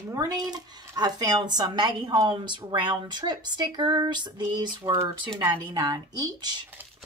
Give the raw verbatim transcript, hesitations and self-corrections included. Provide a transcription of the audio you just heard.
Morning, I found some Maggie Holmes round trip stickers. These were two ninety-nine each.